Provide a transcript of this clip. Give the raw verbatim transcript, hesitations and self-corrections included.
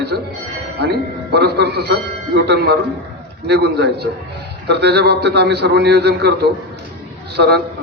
आणि परस्पर तसं युटर्न मारून निघून जायचं. तर त्याच्या बाबतीत आम्ही सर्व नियोजन करतो. सरां.